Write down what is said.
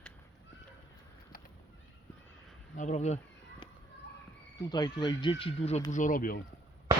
Naprawdę tutaj dzieci dużo, dużo robią.